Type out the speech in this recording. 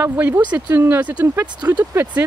Voyez-vous, c'est une petite rue toute petite.